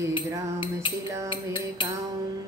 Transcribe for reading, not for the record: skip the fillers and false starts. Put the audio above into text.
ग्रामशिलामेकां।